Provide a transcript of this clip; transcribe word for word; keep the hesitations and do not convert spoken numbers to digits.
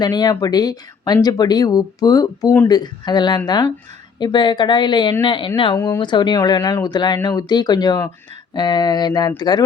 தனியா பொடி, மஞ்சள் பொடி, உப்பு, பூண்டு அதெல்லாம் தான். இப்போ கடாயில் எண்ணெய் எண்ணெய் அவங்கவுங்க சௌகரியம் எவ்வளோ வேணாலும் ஊற்றலாம். எண்ணெய் ஊற்றி கொஞ்சம் இந்த கருவேப்பிலை.